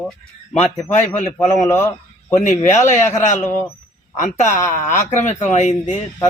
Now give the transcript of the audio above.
మా తిప్పాయిపల్లి పొలంలో కొన్ని వేల ఎకరాలు అంతా ఆక్రమితం అయింది.